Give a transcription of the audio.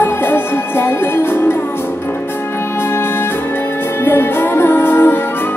としちゃうんだ。誰も。